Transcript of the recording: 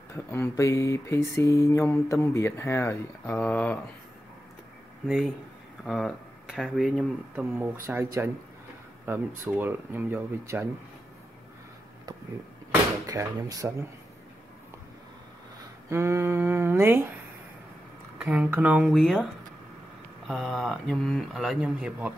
អំពី PC ខ្ញុំទឹមបៀតហើយនេះcase វាខ្ញុំទៅមកខ្ចៅចេញហើយស្រួលខ្ញុំយកវាចេញទុកវានៅក្រៅខ្ញុំសិន។នេះខាងក្នុងវាខ្ញុំឥឡូវខ្ញុំរៀបរាប់។